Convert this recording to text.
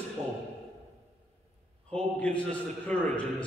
Hope? Hope gives us the courage and the